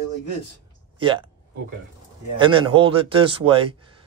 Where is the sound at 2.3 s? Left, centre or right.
Centre.